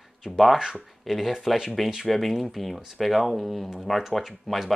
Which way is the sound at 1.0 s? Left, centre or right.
Centre.